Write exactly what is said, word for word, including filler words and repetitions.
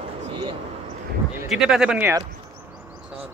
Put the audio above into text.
कितने पैसे बन गए यार?